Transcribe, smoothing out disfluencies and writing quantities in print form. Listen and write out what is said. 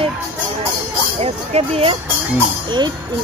SKBF 8.